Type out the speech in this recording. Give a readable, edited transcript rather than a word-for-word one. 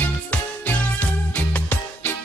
(no speech)